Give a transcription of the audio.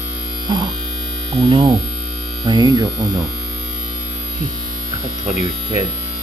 Oh no. My angel. Oh no. I thought he was dead.